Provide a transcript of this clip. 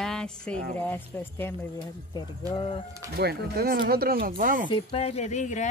Ah, sí, gracias, usted me encargó. Bueno, entonces nosotros nos vamos. Sí, pues, le di gracias.